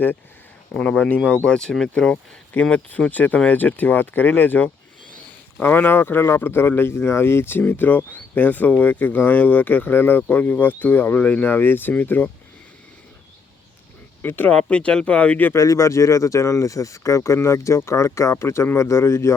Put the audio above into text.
હમણાં બનીમાં ઊભા છે મિત્રો. કિંમત શું છે તમે એજન્ટથી વાત કરી લેજો. આવા નવા ખડેલા આપણે દરરોજ લઈને આવીએ છીએ મિત્રો. ભેંસો હોય કે ગાય હોય કે ખડેલા હોય, કોઈ બી વસ્તુ હોય આપણે લઈને આવીએ છીએ મિત્રો. મિત્રો, આપણી ચેનલ પર આ વિડીયો પહેલી વાર જોઈ રહ્યો તો ચેનલને સબસ્ક્રાઈબ કરી નાખજો, કારણ કે આપણી ચેનલમાં દરરોજ વિડીયો.